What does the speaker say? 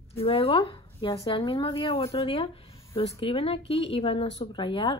Luego, ya sea el mismo día u otro día, lo escriben aquí y van a subrayar.